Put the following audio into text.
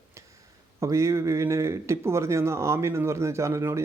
അപ്പോൾ ഈ പിന്നെ ടിപ്പ് പറഞ്ഞു തന്ന ആമീൻ എന്ന് പറയുന്ന ചാനലിനോട്.